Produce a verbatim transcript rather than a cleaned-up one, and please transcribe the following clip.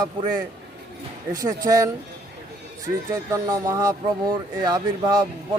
পুরে এসেছেন। শ্রী চৈতন্য মহাপ্রভুর এই আবির্ভাব।